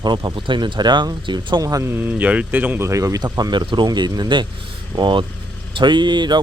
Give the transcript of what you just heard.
번호판 붙어있는 차량 지금 총 한 10대 정도 저희가 위탁 판매로 들어온 게 있는데, 저희라고.